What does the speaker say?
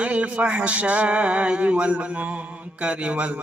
الفحشاء والمنكر.